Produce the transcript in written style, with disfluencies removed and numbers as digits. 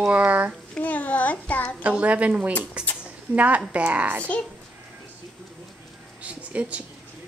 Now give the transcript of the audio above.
For 11 weeks. Not bad. She's itchy.